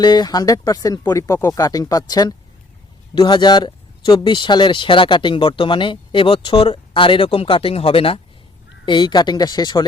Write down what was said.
100% পরিপক্ক কাটিং পাচ্ছেন। 2024 সালের সেরা কাটিং বর্তমানে। এবছর আর এরকম কাটিং হবে না, এই কাটিংটা শেষ হলে।